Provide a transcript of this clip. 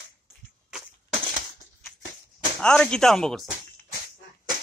আরে কিতা আরম্ভ করছে?